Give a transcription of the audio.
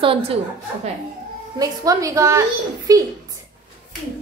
Sơn too. Okay. Next one we got feet.